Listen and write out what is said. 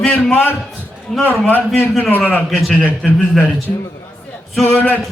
1 Mart normal bir gün olarak geçecektir bizler için. Suhulet.